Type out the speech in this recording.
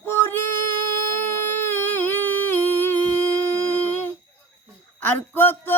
পুরি আর কত।